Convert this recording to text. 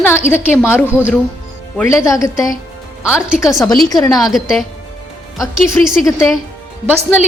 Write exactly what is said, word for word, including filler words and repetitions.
ಇದಕ್ಕೆ ಮಾರು ಹೋದ್ರು. ಒಳ್ಳೇದಾಗತ್ತೆ, ಆರ್ಥಿಕ ಸಬಲೀಕರಣ ಆಗತ್ತೆ, ಅಕ್ಕಿ ಫ್ರೀ ಸಿಗುತ್ತೆ, ಬಸ್ನಲ್ಲಿ.